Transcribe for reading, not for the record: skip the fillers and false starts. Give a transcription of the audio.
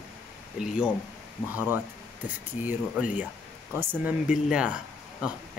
اليوم مهارات تفكير عليا، قسما بالله.